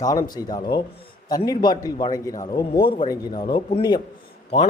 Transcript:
தானம் செய்தாலோ, தண்ணீர் பாட்டில் வழங்கினாலோ, மோர் வழங்கினாலோ புண்ணியம்.